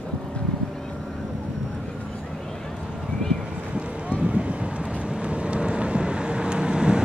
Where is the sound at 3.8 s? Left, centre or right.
Right.